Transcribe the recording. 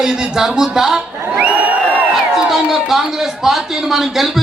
ఇది జరుగుద్దా? ఖచ్చితంగా కాంగ్రెస్ పార్టీని మనం గెలిపి.